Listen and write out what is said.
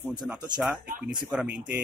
Funzionato c'è e quindi sicuramente.